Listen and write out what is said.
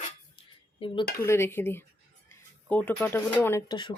এগুলো তুলে রেখে দিই। কৌটো কাটাগুলো অনেকটা।